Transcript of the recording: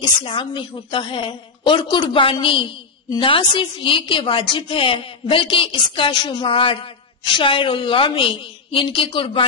इस्लाम में होता है। और कुर्बानी ना सिर्फ ये कि वाजिब है बल्कि इसका शुमार शाइरुल्लाह में, यानी कि कुर्बानी।